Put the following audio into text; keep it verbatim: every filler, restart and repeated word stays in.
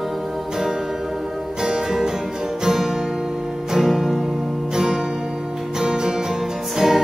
(no speech)